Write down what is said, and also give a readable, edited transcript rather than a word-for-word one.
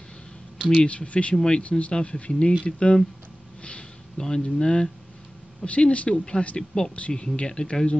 Can be used for fishing weights and stuff if you needed them. Lines in there. I've seen this little plastic box you can get that goes